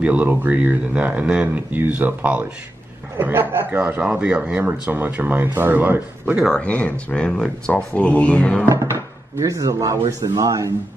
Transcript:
Be a little grittier than that, and then use a polish. I mean, gosh, I don't think I've hammered so much in my entire life. Look at our hands, man. Look, it's all full of aluminum. Yours is a lot worse than mine.